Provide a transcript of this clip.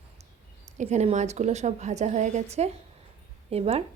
এখানে মাছগুলো সব ভাজা হয়ে গেছে। এবার।